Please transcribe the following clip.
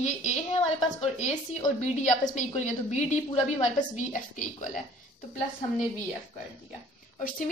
ये ए है हमारे पास और AC और BD आपस में इक्वल है, तो BD पूरा भी हमारे पास VF के इक्वल है, तो प्लस हमने VF कर दिया। और।